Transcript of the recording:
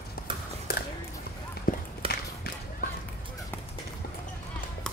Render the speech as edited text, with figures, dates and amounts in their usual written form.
Very respectful.